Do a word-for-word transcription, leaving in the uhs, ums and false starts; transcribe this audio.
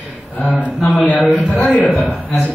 ಆ, ನಮ್ಮಲ್ಲಿ ಯಾರು ಹೇಳ್ತಾರ ಹೇಳ್ತಾರ.